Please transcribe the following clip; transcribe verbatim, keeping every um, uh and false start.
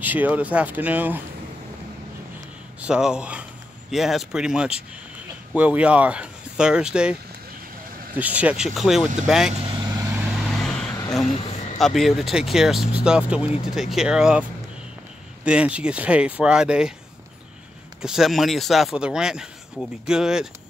Chill this afternoon. So yeah, that's pretty much where we are. Thursday, this check should clear with the bank, and I'll be able to take care of some stuff that we need to take care of. Then she gets paid Friday. Can set money aside for the rent. We'll be good.